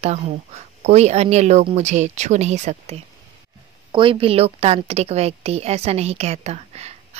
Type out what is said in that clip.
हूँ, कोई अन्य लोग मुझे छू नहीं सकते। कोई भी लोकतांत्रिक व्यक्ति ऐसा नहीं कहता।